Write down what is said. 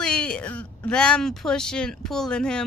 Them pulling him.